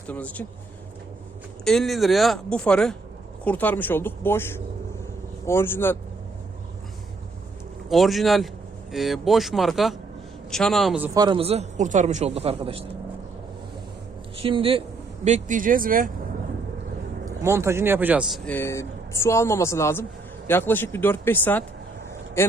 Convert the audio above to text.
Yaptığımız için 50 liraya bu farı kurtarmış olduk. Bosch orijinal Bosch marka çanağımızı, farımızı kurtarmış olduk arkadaşlar. Şimdi bekleyeceğiz ve montajını yapacağız. Su almaması lazım. Yaklaşık bir 4-5 saat. En